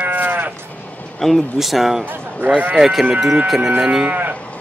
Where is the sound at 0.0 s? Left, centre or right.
Right.